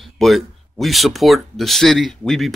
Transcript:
But we support the city. We be